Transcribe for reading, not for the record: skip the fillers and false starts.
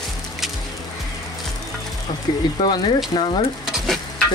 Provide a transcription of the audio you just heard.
okay, இப்போ வந்து நாங்கள்